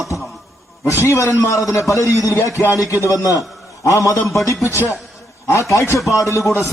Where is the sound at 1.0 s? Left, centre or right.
Left.